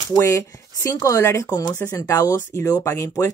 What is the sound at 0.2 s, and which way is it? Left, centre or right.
Speech, left.